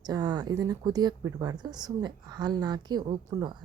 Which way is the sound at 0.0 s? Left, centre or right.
Centre.